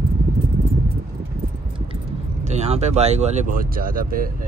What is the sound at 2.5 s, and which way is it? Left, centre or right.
Speech, right.